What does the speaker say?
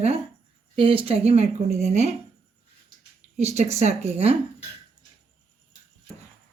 ಪೇಸ್ಟಾಗಿ ಮಾಡ್ಕೊಂಡಿದ್ದೇನೆ. ಇಷ್ಟಕ್ಕೆ ಸಾಕೀಗ.